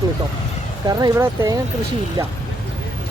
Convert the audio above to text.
കേട്ടോ. കാരണം ഇവിടെ തേങ്ങ കൃഷിയില്ല.